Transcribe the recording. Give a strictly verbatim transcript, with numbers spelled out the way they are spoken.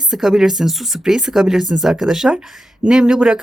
Sıkabilirsiniz. Su spreyi sıkabilirsiniz arkadaşlar. Nemli bırakabilirsiniz.